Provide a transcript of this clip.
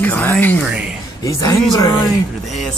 He's angry. He's angry. There's